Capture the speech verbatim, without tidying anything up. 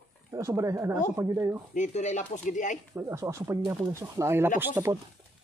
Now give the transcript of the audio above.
Aso ba dai? Ana aso pa gyud ayo. Dito na lapos gidi ay. Nag-aso-aso pa gyud po guys. Oh. Naay lapos na pod.